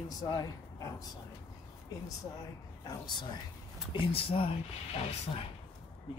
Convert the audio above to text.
Inside, outside, inside, outside, inside, outside.